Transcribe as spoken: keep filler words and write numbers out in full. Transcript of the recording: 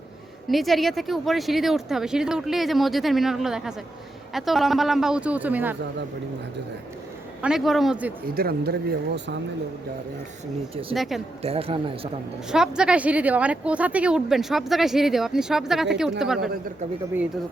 নিচের ইয়ে থেকে উপরে সিঁড়ি দিয়ে উঠতে হবে। সিঁড়ি দিয়ে উঠলেই এই যে মসজিদের মিনারগুলো দেখা যায়, এত লম্বা লম্বা উঁচু উঁচু মিনার। बहुत ज़्यादा बड़ी मस्जिद है। অনেক বড় মসজিদ। इधर अंदर भी है, वो सामने लोग जा रहे हैं नीचे से। দেখেন। तहखाना है इसका अंदर। সব জায়গায় সিঁড়ি দেওয়া, মানে কোথা থেকে উঠবেন সব জায়গায় সিঁড়ি দেওয়া, আপনি সব জায়গা থেকে উঠতে পারবেন। इतना ज़्यादा इधर कभी कभी इधर।